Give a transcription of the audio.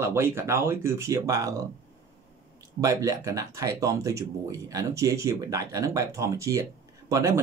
អ្វីក៏ដោយ គឺព្យាបាលបែបលក្ខណៈថែទាំទៅជាមួយ អានោះជាវិដាច់ អាហ្នឹងបែបធម្មជាតិ ប៉ុន្តែ។